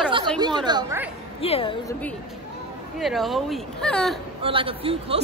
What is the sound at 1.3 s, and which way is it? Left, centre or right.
Speech, centre.